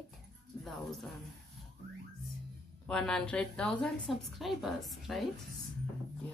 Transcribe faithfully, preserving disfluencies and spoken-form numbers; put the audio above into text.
Thousand. one hundred thousand subscribers, right?